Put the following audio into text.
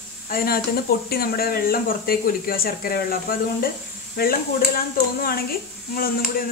അതിനകത്തുനിന്ന് പൊട്ടി നമ്മുടെ വെള്ളം പുറത്തേക്ക് ഒലിക്കുക, ശർക്കര വെള്ളം. അപ്പോൾ അതുകൊണ്ട് വെള്ളം കൂടുതലാണെന്ന് തോന്നുവാണെങ്കിൽ നിങ്ങളൊന്നും കൂടി ഒന്ന്